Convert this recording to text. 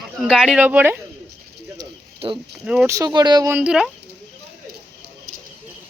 গাড়ির ওপরে। তো রোড শো করবে বন্ধুরা।